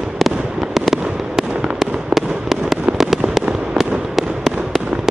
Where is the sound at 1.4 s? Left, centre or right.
Right.